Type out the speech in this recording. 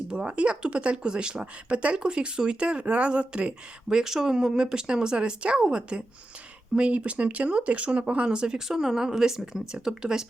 Була. І я в ту петельку зайшла. Петельку фіксуйте раза три. Бо якщо ми почнемо зараз стягувати, ми її почнемо тягнути, якщо вона погано зафіксована, вона висмикнеться. Тобто весь